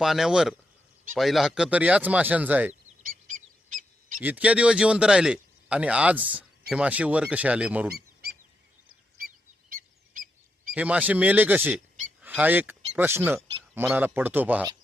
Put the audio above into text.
पाण्यावर पहिला हक्क तर याच माशांचा आहे. इतक्या दिवस जिवंत राहिले आणि आज हे मासे वर कसे आले मरून? हे मासे मेले कसे? हा एक प्रश्न मनाला पडतो पहा.